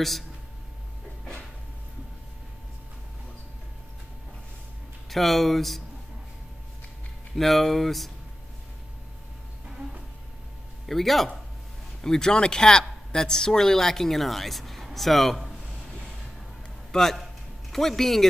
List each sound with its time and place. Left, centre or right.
5.1 s speech: centre
7.3 s speech: centre
10.9 s a woman's voice: centre
16.9 s a sound: centre